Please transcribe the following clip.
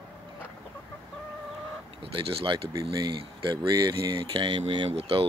But they just like to be mean. That red hen came in with those.